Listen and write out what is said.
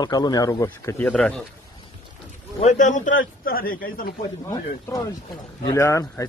Ca lumea, Rugov, că te e dragi. Băi, dar nu tragi tare, că aici nu poate. Iulian, hai.